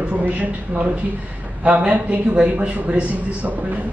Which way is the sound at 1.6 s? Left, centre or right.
Right.